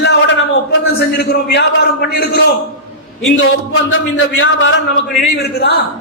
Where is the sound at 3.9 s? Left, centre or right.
Left.